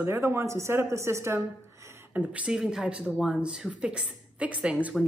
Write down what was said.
They're the ones who set up the system, and the perceiving types are the ones who fix things when